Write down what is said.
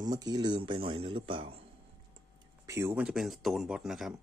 เมื่อกี้ลืมไปหน่อยนึงหรือเปล่า ผิวมันจะเป็น stone wash นะครับ